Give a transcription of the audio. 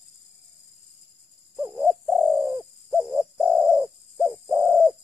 (no speech)